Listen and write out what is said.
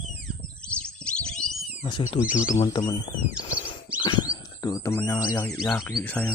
Masih 7 teman-teman. Tuh temennya yaki saya.